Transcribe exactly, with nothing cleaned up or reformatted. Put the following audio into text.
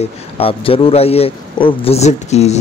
आप ज़रूर आइए और विज़िट कीजिए।